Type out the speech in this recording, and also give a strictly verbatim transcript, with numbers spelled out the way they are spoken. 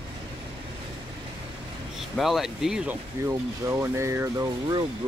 Smell that diesel fumes though in the air though, real good.